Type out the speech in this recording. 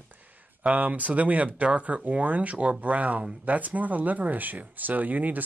So then we have darker orange or brown. That's more of a liver issue. So you need to